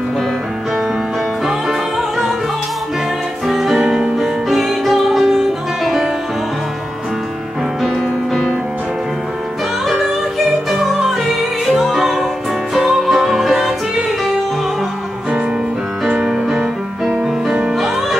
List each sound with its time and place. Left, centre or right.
1.4 s music: centre
3.4 s music: centre
7.8 s music: centre
10.7 s music: centre
16.1 s music: centre